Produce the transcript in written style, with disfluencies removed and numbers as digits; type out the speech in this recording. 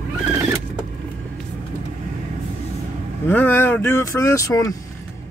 Well, that'll do it for this one.